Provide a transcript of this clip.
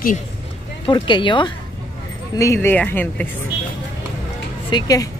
Aquí, porque yo ni idea, gente. Así que.